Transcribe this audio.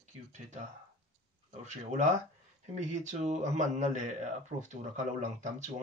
Cube theta lo hria ula. Hemi hi chu a hmanna leh a proof tura kha lo lang tam chuang.